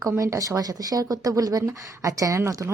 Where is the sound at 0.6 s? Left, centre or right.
Right.